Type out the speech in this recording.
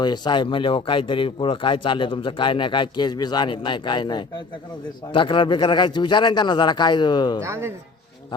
साहेब म्हणले हो काहीतरी पुढं काय चाललंय तुमचं, काय नाही, काय केस बीस आणत नाही, काय नाही, तक्रार बिक्रार काय विचारा ना त्यांना जरा काय.